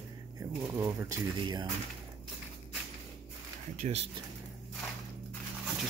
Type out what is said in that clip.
And we'll go over to the, I just